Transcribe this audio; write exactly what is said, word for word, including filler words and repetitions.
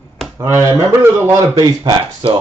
All right, I remember there's a lot of base packs, so.